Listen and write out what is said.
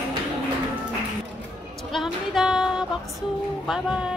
축하합니다. 박수. 바이바이.